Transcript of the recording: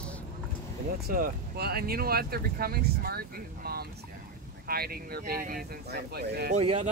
And that's Well, and you know what? They're becoming smart, these moms, hiding their babies and stuff like that. Well, yeah.